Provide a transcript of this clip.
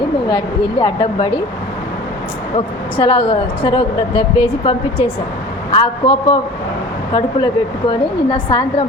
మేము వెళ్ళి అడ్డం పడి ఒక చరో దెబ్బేసి పంపించేసాం. ఆ కోపం కడుపులో పెట్టుకొని నిన్న సాయంత్రం.